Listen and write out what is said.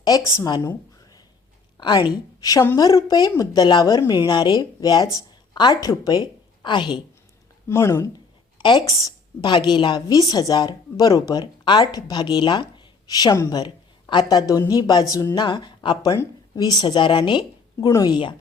X मानू आणि 100 रुपये मुद्दलावर मिळणारे व्याज 8 रुपये आहे. म्हणून एक्स भागेला 20,000 बरोबर 8 भागेला 100. आता दोन्ही बाजूंना आपण 20,000ने गुणूया.